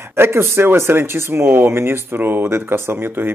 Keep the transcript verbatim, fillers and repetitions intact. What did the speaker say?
É que o seu excelentíssimo ministro da Educação, Milton.